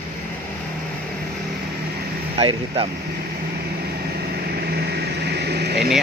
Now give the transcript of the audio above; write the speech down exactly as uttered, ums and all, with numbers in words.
Air hitam. Ini.